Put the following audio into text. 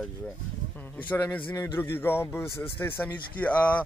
Także. I wczoraj między innymi drugi gołąb był z tej samiczki, a